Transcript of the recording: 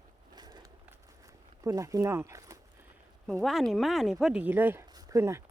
พุ่นนะพี่น้อง มื้อวานนี่มานี่พอดีเลยพุ่นนะ